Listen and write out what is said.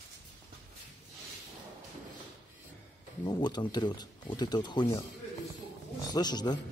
Ну вот он трет. Вот эта вот хуйня. Слышишь, да?